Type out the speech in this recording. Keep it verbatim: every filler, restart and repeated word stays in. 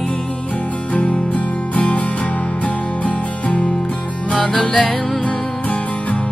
Motherland.